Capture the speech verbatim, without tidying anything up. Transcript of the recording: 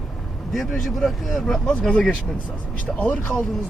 Debriyajı bırakır bırakmaz gaza geçmeniz lazım. İşte ağır kaldığınız